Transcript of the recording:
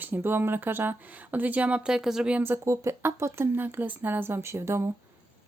Byłam u lekarza, odwiedziłam aptekę, zrobiłam zakupy, a potem nagle znalazłam się w domu.